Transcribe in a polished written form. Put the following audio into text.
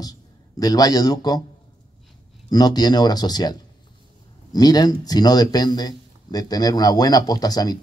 Del Valle de Uco no tiene obra social. Miren si no depende de tener una buena posta sanitaria.